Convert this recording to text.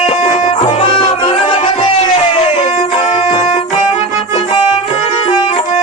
అమ్మా మారమ్మ తల్లి.